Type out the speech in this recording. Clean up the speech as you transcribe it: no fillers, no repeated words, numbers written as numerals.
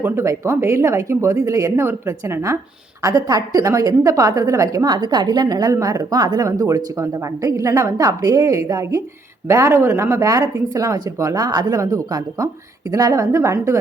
கொண்டு வைப்போம். வெயிலில் வைக்கும்போது இதில் என்ன ஒரு பிரச்சனைனா, அதை தட்டு நம்ம எந்த பாத்திரத்தில் வைக்கமோ அதுக்கு அடியில் நிழல் மாதிரி இருக்கும், அதில் வந்து ஒழிச்சிக்கும் அந்த வண்டு. இல்லைன்னா வந்து அப்படியே இதாகி வேற ஒரு நம்ம வேறு திங்ஸ் எல்லாம் வச்சுருப்போம்ல, அதில் வந்து உட்காந்துக்கும். இதனால் வந்து வண்டு.